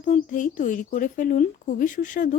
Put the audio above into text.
মধ্যেই তৈরি করে ফেলুন খুবই সুস্বাদু।